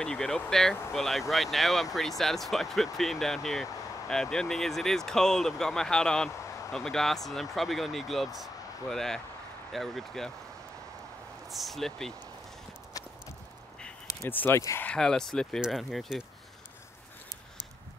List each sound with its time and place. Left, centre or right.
0.0 s speech: centre
11.5 s speech: centre
13.7 s a sound: centre
14.3 s speech: left
15.0 s speech: centre